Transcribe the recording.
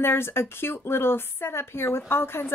There's a cute little setup here with all kinds